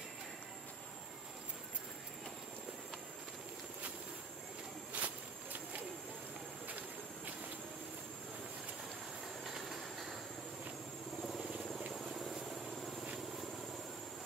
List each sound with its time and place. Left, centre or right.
5.0 s walk: right
9.4 s train: centre
11.9 s vehicle: centre